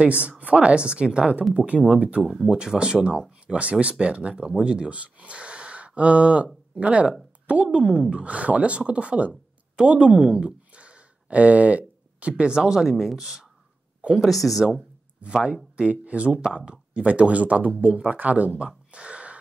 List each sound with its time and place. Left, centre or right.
0.0 s a woman's voice: right
2.4 s a woman's voice: centre
3.5 s speech: centre
4.0 s a woman's voice: right
10.3 s a sound: right
12.4 s a woman's voice: centre
12.9 s speech: centre
14.2 s speech: centre
15.2 s a woman's voice: right
16.4 s a woman's voice: right
16.9 s speech: right
18.6 s gasp: right